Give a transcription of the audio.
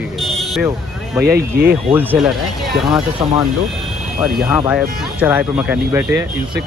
भैया ये होलसेलर है, यहाँ से सामान लो। और यहाँ भाई चौराहे पे मैकेनिक बैठे हैं, इनसे।